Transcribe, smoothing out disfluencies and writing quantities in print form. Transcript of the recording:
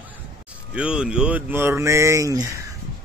Yun, good morning.